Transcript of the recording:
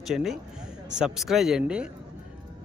చేయండి, సబ్స్క్రైబ్ చేయండి.